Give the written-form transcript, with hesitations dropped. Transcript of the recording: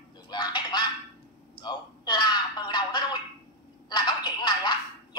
Tường Lam. Bé Tường Lam. Đúng. Là từ đầu tới đuôi là câu chuyện này á.